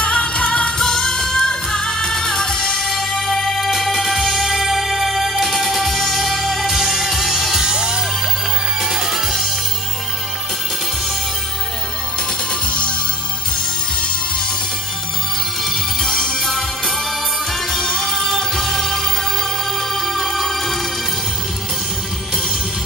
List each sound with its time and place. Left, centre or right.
0.0 s music: left; by 6.7 s centre
6.7 s music: centre
7.6 s music: centre
15.6 s music: centre